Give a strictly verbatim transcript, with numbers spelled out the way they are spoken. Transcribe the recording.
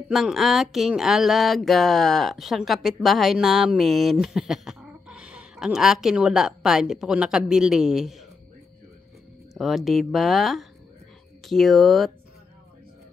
Ng aking alaga sa kapitbahay namin. Ang akin wala pa, hindi pa ako nakabili. O, di ba? Cute.